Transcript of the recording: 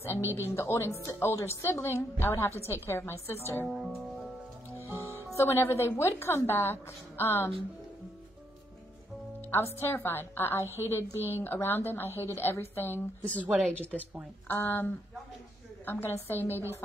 And me being the older sibling, I would have to take care of my sister. So whenever they would come back, I was terrified. I hated being around them. I hated everything. This is what age at this point? I'm going to say maybe